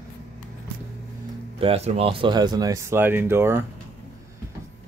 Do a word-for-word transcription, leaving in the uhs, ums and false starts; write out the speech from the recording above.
Bathroom also has a nice sliding door.